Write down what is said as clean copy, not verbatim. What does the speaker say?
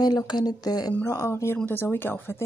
لو كانت امرأة غير متزوجة أو فتاة.